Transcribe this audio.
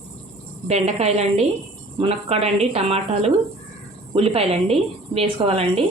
బెండకాయలండి, మునక్కాడండి, టమాటాలు, ఉల్లిపాయలండి వేసుకోవాలండి.